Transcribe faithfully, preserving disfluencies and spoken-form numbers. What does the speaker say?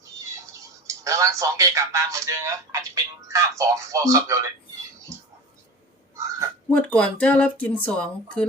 ระวังสองเกกลับมาเหมือนเดิมนะอาจจะเป็นห้าสองวอลคำเดียวเลย งวดก่อนเจ้ารับกินสองคือ